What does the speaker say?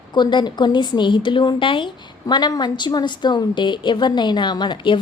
కొన్ని స్నేహితులు ఉంటాయి. మనం మంచి మనసుతో ఉంటే ఎవరినైనా.